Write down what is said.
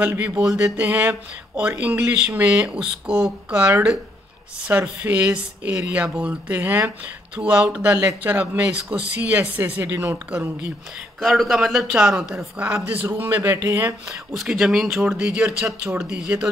भी बोल देते हैं और इंग्लिश में उसको curved surface area बोलते हैं। Throughout the lecture अब मैं इसको CSA से डिनोट करूंगी। कर्व्ड का मतलब चारों तरफ का। आप जिस रूम में बैठे हैं उसकी ज़मीन छोड़ दीजिए और छत छोड़ दीजिए, तो।